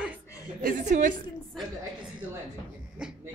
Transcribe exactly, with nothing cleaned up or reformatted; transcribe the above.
Is it too much? I can see the lens.